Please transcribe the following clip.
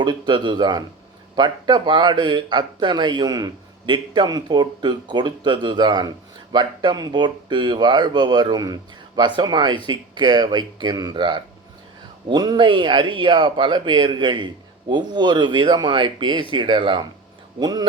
கொடுத்ததுதான். பட்ட பாடு அத்தனையும் திட்டம் போட்டு கொடுத்ததுதான். வட்டம் போட்டு வாழ்பவரும் வசமாய் சிக்க வைக்கின்றார். உன்னை அறியா பல பேர்கள் ஒவ்வொரு விதமாய் பேசிடலாம். உன்னை.